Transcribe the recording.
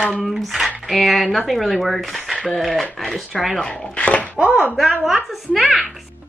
And nothing really works, but I just try it all. Oh, I've got lots of snacks.